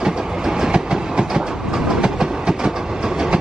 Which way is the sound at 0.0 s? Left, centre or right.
Centre.